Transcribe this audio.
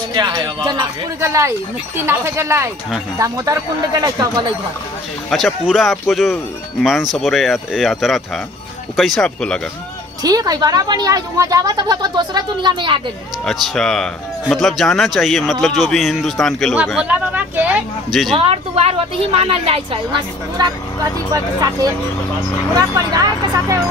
क्या है अब? जनकपुर गेलै, मुक्तिनाथ गेलै, दामोदर कुंड गेलै, तब अलै घर। अच्छा, पूरा आपको जो मानसरोवर यात्रा था वो कैसा आपको लगा? ठीक है, बड़ा बढ़िया है। वहाँ जावा तब तो दूसरा दुनिया में आ गई। अच्छा, मतलब जाना चाहिए, मतलब जो भी हिंदुस्तान के लोग हैं। भोला बाबा के जी। घर दुआर होते ही मानल जाय छै। वहाँ पूरा अथी के साथे, पूरा परिवार के साथे।